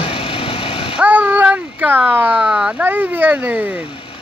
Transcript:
¡Arrancan! ¡Ahí vienen!